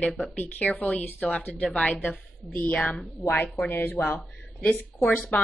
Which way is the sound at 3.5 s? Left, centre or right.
Left.